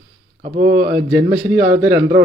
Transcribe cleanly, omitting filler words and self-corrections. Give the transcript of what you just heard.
അപ്പോൾ ജന്മശനി കാലത്തെ 2.5.